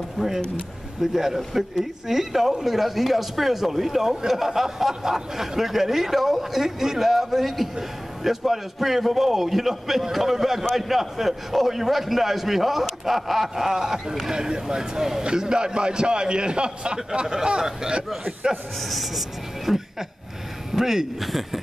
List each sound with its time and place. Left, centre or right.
0.2 s a man's voice: centre
18.5 s a man's voice: centre